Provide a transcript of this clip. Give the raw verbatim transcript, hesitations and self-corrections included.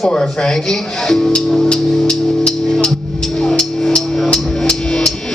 For it, Frankie.